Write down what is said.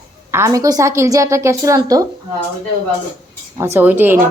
আমি কই শাকিল যে একটা ক্যাপসুল আনতো। হ্যাঁ, ওইটাই ভালো। আচ্ছা, ওইটাই না।